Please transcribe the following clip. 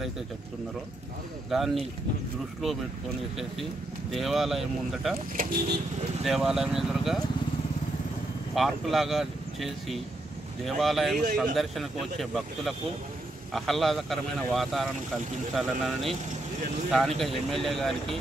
అయితే చెప్తున్నారో దాన్ని దృష్టిలో పెట్టుకొని దేవాలయం ముందట, దేవాలయం ఎదురుగా పార్కులాగా చేసి దేవాలయం సందర్శనకు వచ్చే భక్తులకు ఆహ్లాదకరమైన వాతావరణం కల్పించాలని స్థానిక ఎమ్మెల్యే గారికి.